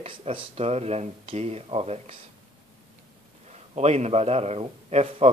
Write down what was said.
X är större än g av x. Och vad innebär det då? Jo, f av